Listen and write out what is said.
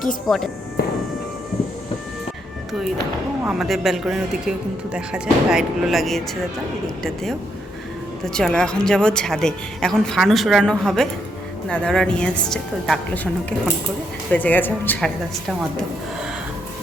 Spot. তো এই দেখো আমাদের ব্যালকনির ওদিকেও কিন্তু দেখা যায় লাইটগুলো লাগিয়েছে দাদা এদিকটাতেও। তো চলো এখন যাবো ছাদে, এখন ফানুস ওড়ানো হবে, দাদারা নিয়ে এসছে। তো ডাকলো সোনুকে ফোন করে, বেজে গেছে এখন 10:30 মতো।